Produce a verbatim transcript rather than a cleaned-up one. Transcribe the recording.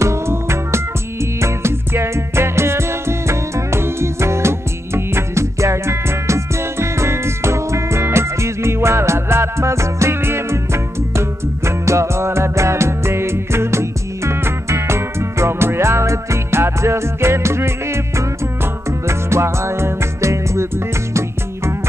Easy skanking, easy skanking. Excuse me while I light my spliff. Good God, I gotta take a leave. From reality, I just can't drift. That's why I'm staying with this reef.